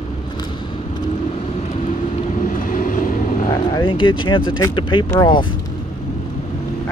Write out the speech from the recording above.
I didn't get a chance to take the paper off.